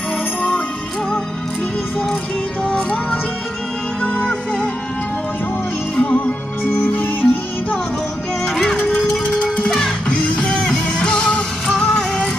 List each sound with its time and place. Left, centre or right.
2.6 s music: centre
4.0 s music: left
5.9 s music: left
8.7 s music: centre